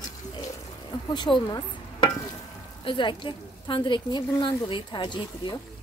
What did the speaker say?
Hoş olmaz. Özellikle tandır ekmeği bundan dolayı tercih ediliyor.